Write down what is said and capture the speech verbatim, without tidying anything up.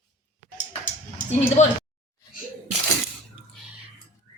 চিনি দেবো।